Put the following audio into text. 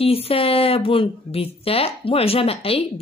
كتاب بالثاء معجمة أي.